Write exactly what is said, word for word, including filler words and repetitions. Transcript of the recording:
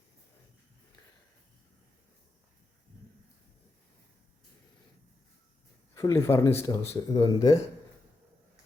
Fully furnished house இது வந்து.